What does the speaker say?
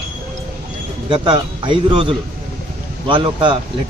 గత 5 రోజులు వాళ్ళు ఒక లెటర్.